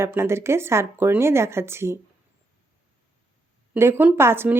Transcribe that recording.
আপনাদেরকে সার্ভ করে নিয়ে দেখাচ্ছি। দেখুন, 5 মিনিট।